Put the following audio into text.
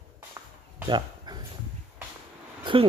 จะ ครึ่ง